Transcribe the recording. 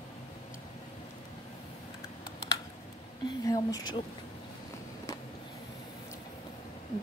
I almost choked.